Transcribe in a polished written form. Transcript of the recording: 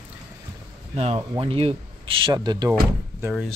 Now, when you shut the door, there is